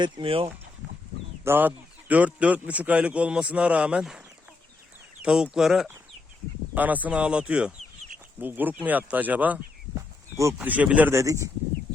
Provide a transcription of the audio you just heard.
Etmiyor. Daha 4-4,5 aylık olmasına rağmen tavukları anasını ağlatıyor. Bu grup mu yattı acaba? Grup düşebilir dedik.